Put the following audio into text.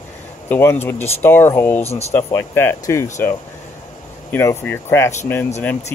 The ones with the star holes and stuff like that too. So, you know, for your Craftsmans and MT.